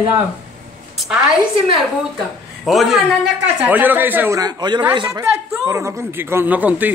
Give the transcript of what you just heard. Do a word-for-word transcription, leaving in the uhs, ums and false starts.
Ahí sí me gusta. Oye, oye lo que dice una, oye lo que dice, pero no, con, con, no contigo.